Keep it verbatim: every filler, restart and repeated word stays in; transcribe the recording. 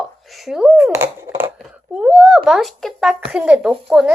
슈. 우와, 맛있겠다. 근데 너 거는?